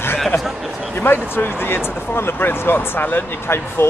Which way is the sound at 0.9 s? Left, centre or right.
Left.